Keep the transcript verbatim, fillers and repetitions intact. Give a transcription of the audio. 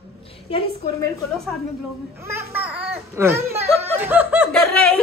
यार इसको और मेरे को लो साथ में ब्लॉग में। डर रहे।